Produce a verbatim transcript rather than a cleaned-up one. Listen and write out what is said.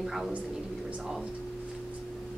Problems that need to be resolved.